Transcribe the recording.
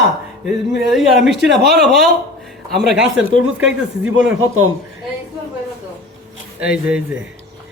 এই মিষ্টিটা বড় বল, আমরা গাছের তরমুজ খাইতেছি জীবনের প্রথম। এই যে এই যে।